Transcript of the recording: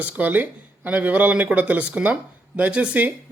చేసుకోవాలి అనే వివరాలన్నీ కూడా తెలుసుకుందాం. దయచేసి.